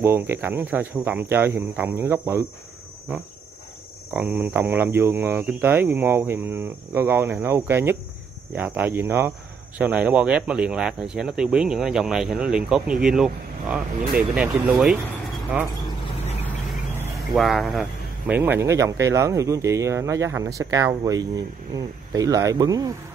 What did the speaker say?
Vườn cái cảnh sưu tầm chơi thì mình trồng những gốc bự đó. Còn mình trồng làm vườn kinh tế quy mô thì mình goi goi này nó ok nhất. Và tại vì nó sau này nó bo ghép nó liền lạc thì sẽ nó tiêu biến những cái dòng này thì nó liền cốt như ghim luôn đó. Những điều bên em xin lưu ý đó. Và miễn mà những cái dòng cây lớn thì chú anh chị nó giá thành nó sẽ cao vì tỷ lệ bứng.